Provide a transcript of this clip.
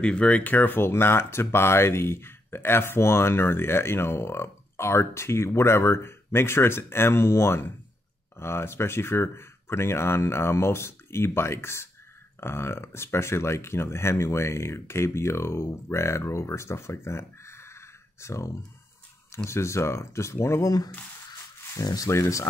Be very careful not to buy the F1 or the, you know, RT, whatever. Make sure it's an M1, especially if you're putting it on most e-bikes, especially like, you know, the Himiway, KBO, Rad Rover, stuff like that. So this is just one of them. Let's lay this